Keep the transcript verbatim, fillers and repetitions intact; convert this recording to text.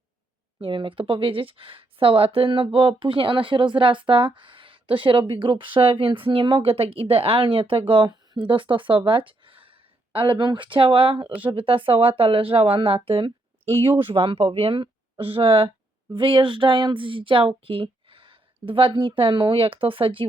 nie wiem, jak to powiedzieć, sałaty, no bo później ona się rozrasta, to się robi grubsze, więc nie mogę tak idealnie tego dostosować, ale bym chciała, żeby ta sałata leżała na tym i już Wam powiem, że wyjeżdżając z działki dwa dni temu, jak to sadziłam,